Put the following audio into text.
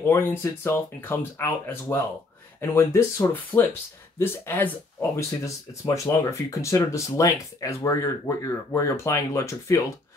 Orients itself and comes out as well. And when this sort of flips, this adds, obviously this, it's much longer. If you consider this length as where you're applying the electric field,